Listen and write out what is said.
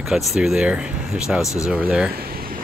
Cuts through there. There's houses over there.